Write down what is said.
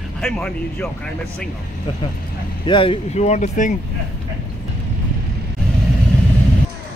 I'm only a joke. I'm a singer. Yeah, if you want to sing.